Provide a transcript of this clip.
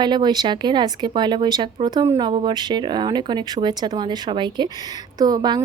পয়লা বৈশাখের, আজকে পয়লা বৈশাখ প্রথম নববর্ষের অনেক অনেক শুভেচ্ছা তোমাদের সবাইকে। তো বাংলা।